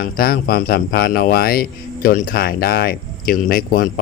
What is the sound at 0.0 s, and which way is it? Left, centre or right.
Speech, left.